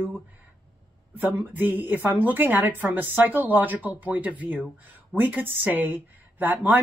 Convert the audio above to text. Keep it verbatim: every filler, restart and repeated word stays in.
The, the, if I'm looking at it from a psychological point of view, we could say that my